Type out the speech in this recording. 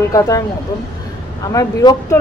কলকাতার মতন। আমার বিরক্ত।